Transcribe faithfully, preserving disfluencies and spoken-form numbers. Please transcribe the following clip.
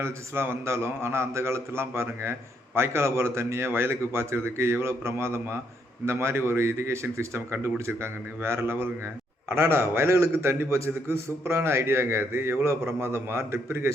டெக்னாலஜிஸ்லாம் வந்தாலும், ஆனால் அந்த காலத்துலலாம் பாருங்கள், வாய்க்கால போகிற தண்ணியை வயலுக்கு பாய்ச்சறதுக்கு எவ்வளோ பிரமாதமாக இந்த மாதிரி ஒரு இரிகேஷன் சிஸ்டம் கண்டுபிடிச்சிருக்காங்கன்னு வேறு லெவலுங்க. அடாடா, வயல்களுக்கு தண்ணி பாய்ச்சதுக்கு சூப்பரான ஐடியாங்க அது. எவ்வளோ பிரமாதமாக ட்ரிப் இரிகேஷன்.